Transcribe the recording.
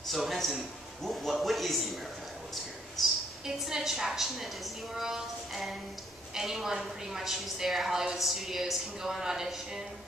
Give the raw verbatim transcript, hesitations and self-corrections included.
So Henson, what, what, what is the American Idol experience? It's an attraction at Disney World, and anyone pretty much who's there at Hollywood Studios can go and audition.